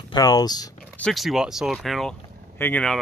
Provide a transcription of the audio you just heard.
Pals 60 watt solar panel hanging out.